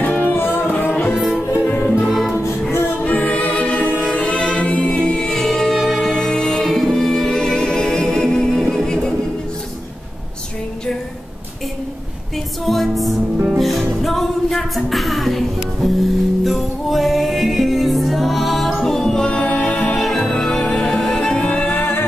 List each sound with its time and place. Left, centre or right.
0.0 s music: left
1.7 s music: left
2.0 s music: centre
3.0 s music: left; by 5.8 s centre
5.8 s music: centre
6.1 s music: centre
6.6 s music: centre
12.6 s music: centre; by 21.6 s left
21.6 s music: left